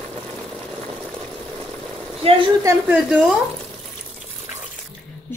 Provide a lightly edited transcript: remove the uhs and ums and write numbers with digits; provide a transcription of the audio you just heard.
J'ajoute un peu d'eau.